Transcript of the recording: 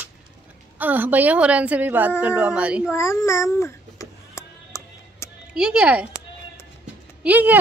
भैया हुरैन से भी बात कर लो हमारी। ये क्या है, ये क्या?